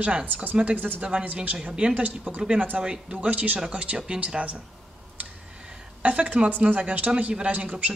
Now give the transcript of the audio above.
Rzęs. Kosmetyk zdecydowanie zwiększa ich objętość i pogrubia na całej długości i szerokości o 5 razy. Efekt mocno zagęszczonych i wyraźnie grubszych